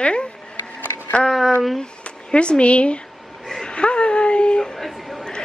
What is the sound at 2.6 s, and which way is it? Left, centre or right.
Speech, left.